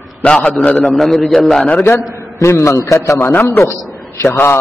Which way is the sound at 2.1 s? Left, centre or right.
Left.